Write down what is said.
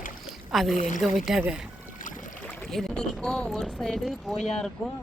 அது எங்கே போயிட்டாங்க? இருக்கும், ஒரு சைடு போயா இருக்கும்.